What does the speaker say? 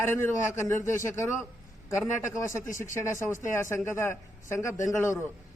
ಕಾರ್ಯನಿರ್ವಾಹಕ ನಿರ್ದೇಶಕರು, ಕರ್ನಾಟಕ ವಸತಿ ಶಿಕ್ಷಣ ಸಂಸ್ಥೆಯ ಸಂಘ ಬೆಂಗಳೂರು.